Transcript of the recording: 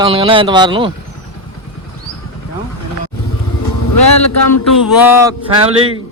آؤندیاں نا ایتوار نوں۔ Welcome to work family.